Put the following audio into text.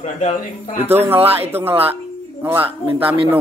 Itu ngelak, itu ngelak, ngelak minta minum.